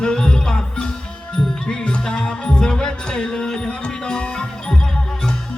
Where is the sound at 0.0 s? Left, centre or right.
Left.